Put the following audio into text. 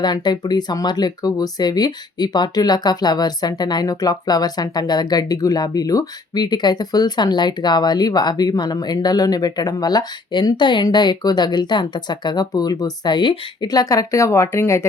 అంటే ఇప్పుడు ఈ సమ్మర్లో ఎక్కువ పూసేవి ఈ పార్ట్యులాకా ఫ్లవర్స్, అంటే 9:00 ఫ్లవర్స్ అంటాం కదా! గడ్డి గులాబీలు. వీటికైతే ఫుల్ సన్లైట్ కావాలి. అవి మనం ఎండలోనే పెట్టడం వల్ల ఎంత ఎండ ఎక్కువ తగిలితే అంత చక్కగా పువ్వులు పూస్తాయి. ఇట్లా కరెక్ట్గా వాటరింగ్ అయితే.